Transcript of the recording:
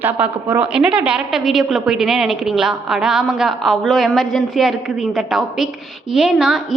தான் பார்க்க போகிறோம். என்னடா டேரெக்டாக வீடியோக்குள்ளே போயிட்டேனே நினைக்கிறீங்களா? அட ஆமாங்க, அவ்வளோ எமர்ஜென்சியாக இருக்குது இந்த டாபிக். ஏன்னா